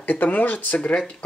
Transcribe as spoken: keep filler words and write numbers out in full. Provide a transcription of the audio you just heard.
Это может сыграть